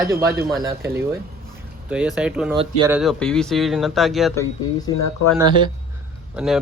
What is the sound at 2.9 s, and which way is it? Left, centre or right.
A man's voice, centre.